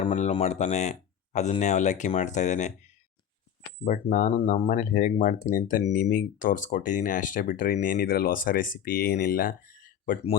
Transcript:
ಮನೇಲೂ ಮಾಡ್ತಾನೆ, ಅದನ್ನೇ ಅವಲಕ್ಕಿ ಮಾಡ್ತಾಯಿದ್ದಾನೆ. ಬಟ್ ನಾನು ನಮ್ಮನೇಲಿ ಹೇಗೆ ಮಾಡ್ತೀನಿ ಅಂತ ನಿಮಗೆ ತೋರಿಸ್ಕೊಟ್ಟಿದ್ದೀನಿ ಅಷ್ಟೇ, ಬಿಟ್ಟರೆ ಇನ್ನೇನು ಇದರಲ್ಲಿ ಹೊಸ ರೆಸಿಪಿ ಏನಿಲ್ಲ. ಬಟ್.